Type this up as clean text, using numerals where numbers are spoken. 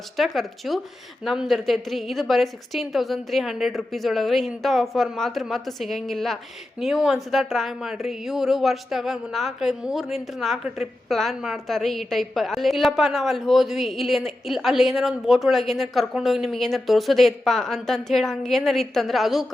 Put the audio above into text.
ಅಷ್ಟೇ ಖರ್ಚು ನಮ್ದು ಇರ್ತೈತ್ರಿ. ಇದು ಬರೀ ₹16,300 ಒಳಗೆ ಇಂಥ ಆಫರ್ ಮಾತ್ರ ಮತ್ತೆ ಸಿಗಂಗಿಲ್ಲ. ನೀವು ಒಂದ್ಸತ ಟ್ರೈ ಮಾಡಿರಿ. ಇವರು ವರ್ಷದಾಗ ನಾಲ್ಕು ಮೂರು ನಿಂತ್ರ ನಾಲ್ಕು ಟ್ರಿಪ್ ಪ್ಲ್ಯಾನ್ ಮಾಡ್ತಾರೆ ಈ ಟೈಪ್. ಅಲ್ಲಿ ಇಲ್ಲಪ್ಪ, ನಾವು ಅಲ್ಲಿ ಹೋದ್ವಿ, ಇಲ್ಲಿ ಏನು ಇಲ್ಲಿ ಅಲ್ಲಿ ಏನಾರ ಒಂದು ಬೋಟ್ ಒಳಗೆ ಏನಾರ ಕರ್ಕೊಂಡೋಗಿ ನಿಮ್ಗೆ ಏನಾರ ತೋರ್ಸೋದೈತಪ್ಪ ಅಂತಂತ ಹೇಳಿ ಹಂಗೆ ಏನಾರ ಇತ್ತಂದ್ರೆ ಅದು.